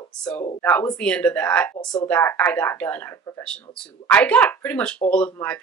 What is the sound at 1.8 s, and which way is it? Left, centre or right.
Speech, centre.